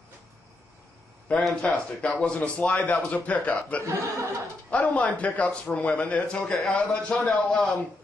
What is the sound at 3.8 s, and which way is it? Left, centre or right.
Speech, right.